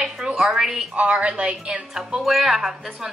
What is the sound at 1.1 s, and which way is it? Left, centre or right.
Speech, right.